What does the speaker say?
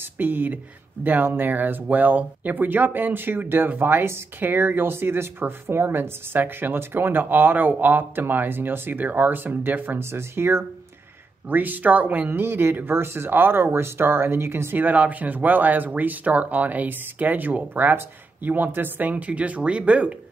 Speed down there as well. If we jump into device care, you'll see this performance section. Let's go into auto optimizing. You'll see there are some differences here. Restart when needed versus auto restart, and then you can see that option as well as restart on a schedule. Perhaps you want this thing to just reboot.